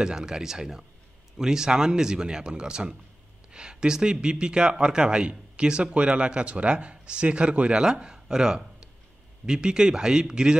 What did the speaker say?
जानकारी छैन। उनी सामान्य जीवनयापन गर्छन्। त्यस्तै बीपीका अर्का भाइ केशव कोइरालाका छोरा शेखर कोइराला र बीपीकै भाइ गिरिजा।